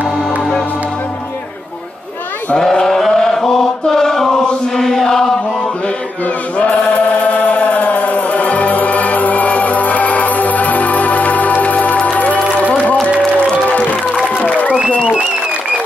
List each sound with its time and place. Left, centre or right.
2.6 s chant: centre
6.6 s chant: left
14.2 s applause: left